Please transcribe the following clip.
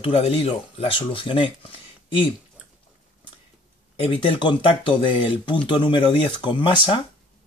Del hilo la solucioné y evité el contacto del punto número 10 con masa.